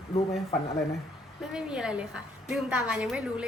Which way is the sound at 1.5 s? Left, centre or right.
Centre.